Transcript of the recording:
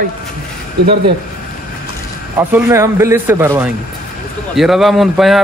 इधर देख, असल में हम बिल इससे भरवाएंगे। ये रजामंद।